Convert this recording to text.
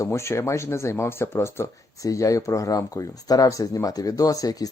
Тому що я майже не займався просто цією програмкою. Старався знімати відоси, якісь.